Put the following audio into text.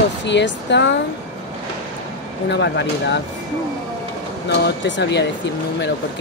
Fiesta, una barbaridad. No te sabría decir número porque